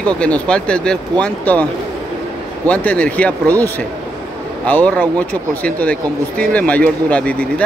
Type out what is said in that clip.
Lo que nos falta es ver cuánta energía produce. Ahorra un 8% de combustible, mayor durabilidad.